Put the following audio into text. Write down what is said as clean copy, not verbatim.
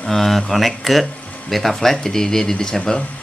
connect ke Betaflight, jadi dia di disable.